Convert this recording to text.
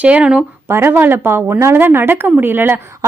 சேரனும் பரவாயில்லப்பா, உன்னாலதான் நடக்க முடியல,